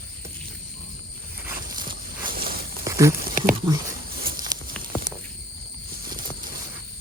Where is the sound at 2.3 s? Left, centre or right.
Right.